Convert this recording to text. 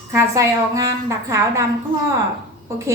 ค่ะใส่ออกงานดักขาวดำก็โอเค